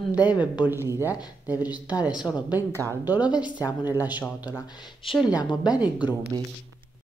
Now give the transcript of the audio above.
Deve bollire, deve risultare solo ben caldo, lo versiamo nella ciotola. Sciogliamo bene i grumi.